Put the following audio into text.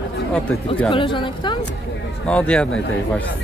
Od tej Od typiary. koleżanek tam? No od jednej tej właśnie.